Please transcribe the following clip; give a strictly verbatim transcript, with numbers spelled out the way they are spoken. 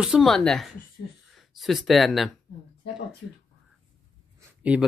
Dursun mu anne? Süs süs. Süs de annem. Evet, hep atıyorduk. İyi bak.